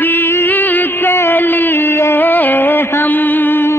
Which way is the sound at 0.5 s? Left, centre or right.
Left.